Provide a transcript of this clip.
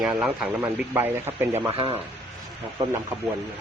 งานล้างถังน้ำมันบิ๊กไบค์นะครับ เป็นยามาฮ่า ต้นนำขบวน